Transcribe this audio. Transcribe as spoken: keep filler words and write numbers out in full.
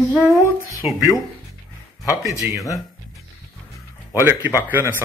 Subiu rapidinho, né? Olha que bacana essa.